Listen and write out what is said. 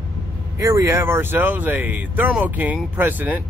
Here we have ourselves a Thermo King Precedent.